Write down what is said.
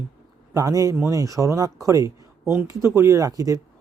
প্রাণে মনে স্মরণাক্ষরে অঙ্কিত করিয়া রাখিতে।